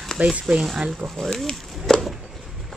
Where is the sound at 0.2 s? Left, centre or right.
Centre.